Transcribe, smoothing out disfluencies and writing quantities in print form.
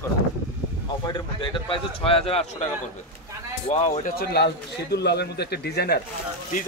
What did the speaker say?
করা অফ হোয়াইটের মধ্যে, এটার প্রাইস 6800 টাকা পড়বে। ওয়াও, এটা হচ্ছে লাল, সিঁদুর লালের মধ্যে একটা ডিজাইনার।